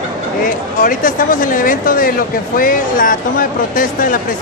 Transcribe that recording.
Ahorita estamos en el evento de lo que fue la toma de protesta de la presidencia.